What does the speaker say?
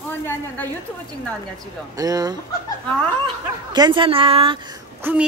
아니, 나 유튜브 찍나 언니야 지금. 응. 아. 괜찮아. 구미.